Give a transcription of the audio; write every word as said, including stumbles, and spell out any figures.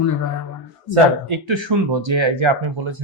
Sir, একটু শুনবো যে এই যে আপনি বলেছেন।